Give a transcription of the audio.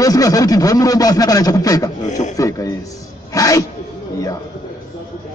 Usingaziva kuti ndiwe murombo asina kana chekupfeka. Chokupfeka, yes. Hai. Yeah.